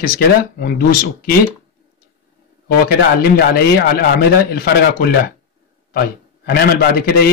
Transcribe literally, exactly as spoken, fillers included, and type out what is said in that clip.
كده وندوس OK. هو كده علم لي على إيه؟ على الأعمدة الفارغة كلها. طيب هنعمل بعد كده إيه؟